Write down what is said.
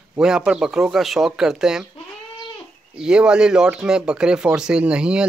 वो यहाँ पर बकरों का शौक़ करते हैं। ये वाले लॉट में बकरे फॉर सेल नहीं है।